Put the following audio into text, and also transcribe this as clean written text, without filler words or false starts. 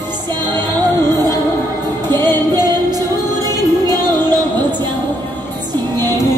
逍遥道，偏偏注定要落脚，情。